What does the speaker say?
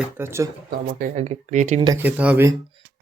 দেখতে পাচ্ছ, তো আমাকে আগে ক্রিয়েটিনটা খেতে হবে।